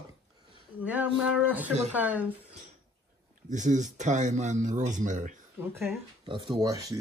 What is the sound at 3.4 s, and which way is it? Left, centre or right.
Speech, right.